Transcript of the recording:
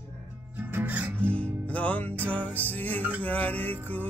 Non-toxic radical.